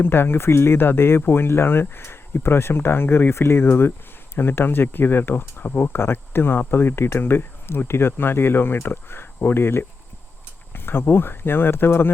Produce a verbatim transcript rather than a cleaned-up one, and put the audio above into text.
Tank fill ചെയ്ത അതേ പോയിന്റിലാണ് ഇപ്രാവശ്യം ടാങ്ക് റീഫിൽ ചെയ്തത്. എന്നിട്ടാണ് ചെക്ക് ചെയ്തത് കേട്ടോ. അപ്പോൾ കറക്റ്റ് നാൽപ്പത് കിട്ടിയിട്ടുണ്ട് നൂറ്റി ഇരുപത്തിനാല് കിലോമീറ്റർ ഓടിയതിൽ. അപ്പോൾ ഞാൻ നേരത്തെ പറഞ്ഞ.